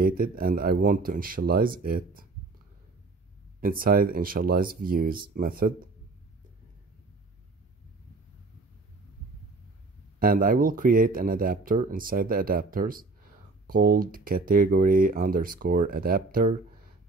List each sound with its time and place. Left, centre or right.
0.0 s speech: right
3.6 s speech: right
10.1 s speech: right